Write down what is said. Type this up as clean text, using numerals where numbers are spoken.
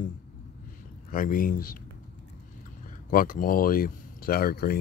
High beans, guacamole, sour cream.